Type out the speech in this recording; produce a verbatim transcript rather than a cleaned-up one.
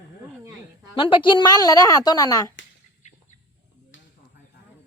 มันไปกินมันแล้วได้อหาต้นนั้นน่ะ